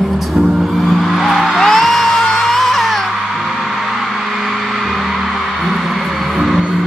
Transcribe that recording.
(no speech)